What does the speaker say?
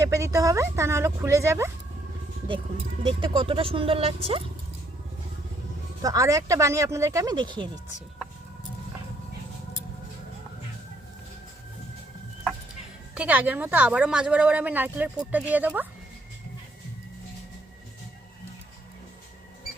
চেপে দিতে হবে, তা নাহলে খুলে যাবে। দেখুন দেখতে কতটা সুন্দর লাগছে। তো আরও একটা বানিয়ে আপনাদেরকে আমি দেখিয়ে দিচ্ছি। ঠিক আগের মতো আবারও মাঝ বরাবর আমি নারকেলের পুরটা দিয়ে দেবো।